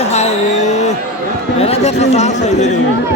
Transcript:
হায় রে, এরা যে সাহস হয়ে।